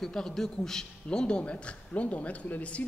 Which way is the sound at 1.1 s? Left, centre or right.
Left.